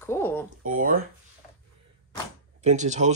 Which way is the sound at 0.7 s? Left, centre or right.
Right.